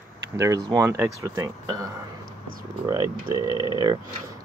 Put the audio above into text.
There's one extra thing. It's right there.